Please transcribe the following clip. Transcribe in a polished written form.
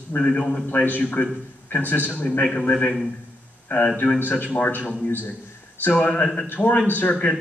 Really the only place you could consistently make a living doing such marginal music. So a touring circuit.